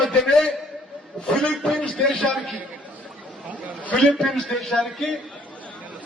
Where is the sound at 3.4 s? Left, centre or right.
Right.